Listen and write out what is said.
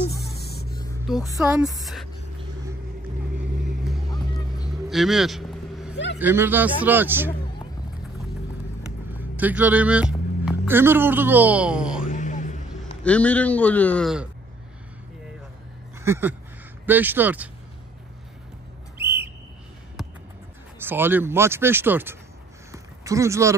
90. Emir. Emir'den Sıraç. Tekrar Emir. Emir vurdu, gol. Emir'in golü. 5-4. Salim, maç 5-4. Turuncular.